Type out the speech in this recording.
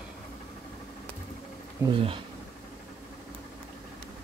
Уже.